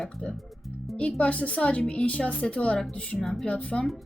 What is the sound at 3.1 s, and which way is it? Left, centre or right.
Speech, centre.